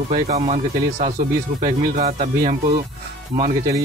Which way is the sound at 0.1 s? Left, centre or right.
Right.